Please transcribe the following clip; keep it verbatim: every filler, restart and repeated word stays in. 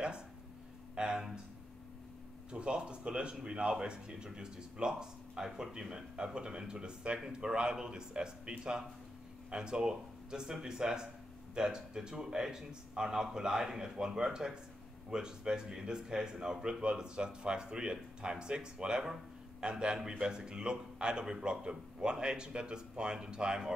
S. And to solve this collision, we now basically introduce these blocks. I put them in, I put them into the second variable, this S beta. And so this simply says that the two agents are now colliding at one vertex, which is basically in this case in our grid world, it's just five three at time six, whatever. And then we basically look, either we block the one agent at this point in time, or